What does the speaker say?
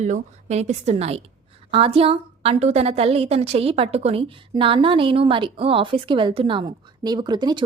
వినిపిస్తున్నాయి. ఆద్య అంటూ తన తల్లి తన చెయ్యి పట్టుకొని, నాన్న నేను మరియు ఆఫీస్కి వెళ్తున్నాము, నీవు కృతిని.